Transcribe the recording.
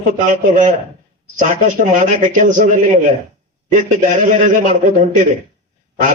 ತಾಳ್ತದ, ಸಾಕಷ್ಟು ಮಾಡಾಕ ಕೆಲಸದ ನಿಮಗ ಬಿಟ್ಟು ಬೇರೆ ಬೇರೆದೇ ಮಾಡ್ಕೋತ ಹೊಂಟಿರಿ.